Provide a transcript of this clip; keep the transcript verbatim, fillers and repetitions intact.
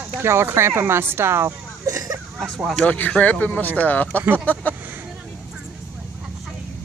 Y'all are cramping my style. That's why I Y'all cramping my style.